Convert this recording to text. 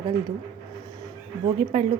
తగలదు. భోగిపళ్ళు.